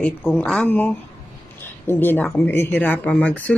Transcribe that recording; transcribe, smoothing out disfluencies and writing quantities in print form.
Kong amo. Hindi na ako mahihirapan magsulat.